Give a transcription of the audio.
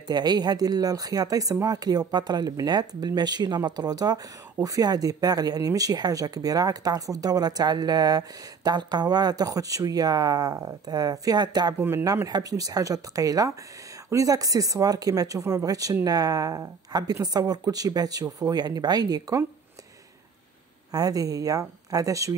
تاعي. هذه الخياطة يسموها كليوباترا البنات، بالماشينه مطروزه وفيها des perles، يعني ماشي حاجة كبيرة. راك تعرفوا الدورة تاع القهوة تاخذ شوية فيها تعب منا، ما نحبش نلبس حاجة ثقيلة. و les accessoires كيما تشوفوا ما بغيتش، حبيت نصور كلشي باه تشوفوه يعني بعينيكم. هذه هي، هذا شوية.